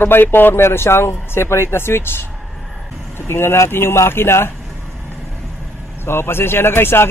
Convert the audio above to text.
4x4, meron siyang separate na switch. So, tingnan natin yung makina. So, pasensya na guys sa